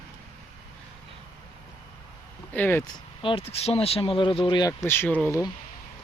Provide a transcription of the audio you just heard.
Evet, artık son aşamalara doğru yaklaşıyor oğlum.